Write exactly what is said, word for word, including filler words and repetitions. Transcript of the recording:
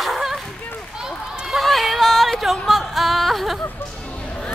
係啦，你做乜啊？